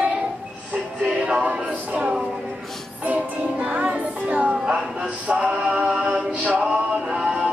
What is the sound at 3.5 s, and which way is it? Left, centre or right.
Music, right.